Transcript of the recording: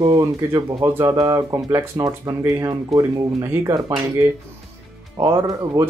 उनके जो बहुत ज़्यादा कॉम्प्लेक्स नॉट्स बन गई हैं उनको रिमूव नहीं कर पाएंगे और वो।